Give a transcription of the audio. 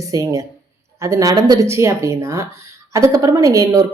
செய்யுங்க. அது நடந்துடுச்சு அப்படின்னா அதுக்கப்புறமா நீங்கள் இன்னொரு.